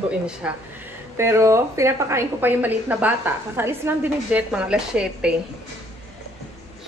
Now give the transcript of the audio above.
Lutuin siya. Pero, pinapakain ko pa yung maliit na bata. Kakaalis lang din ni Jet, mga alas 7.